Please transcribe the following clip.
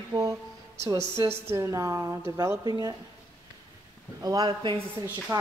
People to assist in developing it. A lot of things the city of Chicago.